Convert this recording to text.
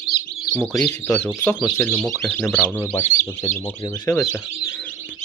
Мокріші теж обсохнуть, сильно мокрих не брав. Ну, ви бачите, там сильно мокрі лишилися.